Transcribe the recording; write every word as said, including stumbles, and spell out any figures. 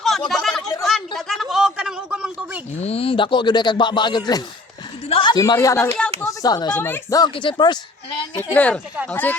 Ako, gidagan ako kuan, gidagan ako og kanang ugom ang tubig. Hmm, dako gyud kag baba gyud Claire. Si Maria na sana si Maria. Daw kitsi first. Si Claire. Ang si